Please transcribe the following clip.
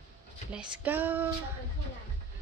Let's go.